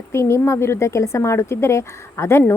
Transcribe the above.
ನಿಮ್ಮ ವಿರುದ್ಧ ಕೆಲಸ ಮಾಡುತ್ತಿದ್ದರೆ ಅದನ್ನು.